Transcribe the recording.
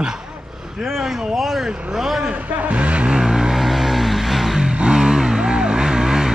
Dang, the water is running.